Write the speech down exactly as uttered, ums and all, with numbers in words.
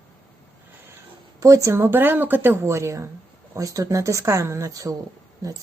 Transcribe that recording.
Потім обираємо категорію. Ось тут натискаємо на цю, на